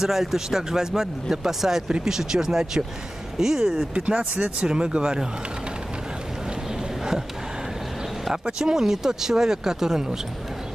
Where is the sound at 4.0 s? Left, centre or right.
Right.